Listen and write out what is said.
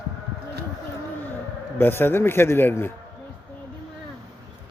Gelip geliyor. Besledin mi kedilerini? Besledim ha.